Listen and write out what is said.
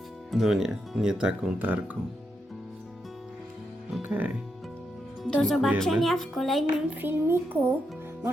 No nie, nie taką tarką. Okej. Do Dziękujemy. zobaczenia w kolejnym filmiku.